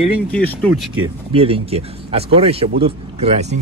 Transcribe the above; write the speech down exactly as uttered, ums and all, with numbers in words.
Беленькие штучки, беленькие. А скоро еще будут красненькие.